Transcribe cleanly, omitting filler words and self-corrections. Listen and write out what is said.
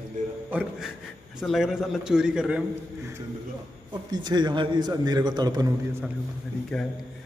और ऐसा लग रहा है साला चोरी कर रहे हैं हम। और पीछे यहाँ इस अंधेरे को तड़पन हो रही है साले को, पता नहीं क्या है।